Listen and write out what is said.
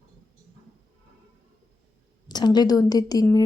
चांगले 2 ते 3 मिनिट.